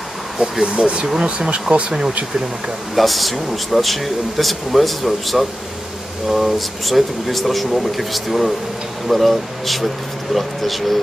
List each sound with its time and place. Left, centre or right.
0.4 s speech: right
1.9 s speech: centre
3.0 s speech: centre